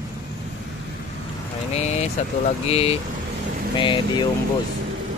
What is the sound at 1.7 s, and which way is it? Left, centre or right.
Speech, left.